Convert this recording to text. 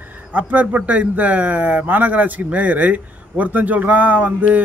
அப்பேற்பட்ட இந்த மாநகராட்சியின் மேயரை ஒருத்தன் சொல்கிறான் வந்து.